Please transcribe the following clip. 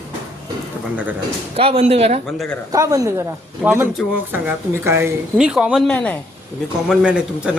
बंद करा. का बंद करा? बंद करा. का बंद करा? कॉमन तुम्ही तुमची ओळख सांगा, तुम्ही काय? मी कॉमन मॅन आहे. तुम्ही कॉमन मॅन आहे, तुमचं.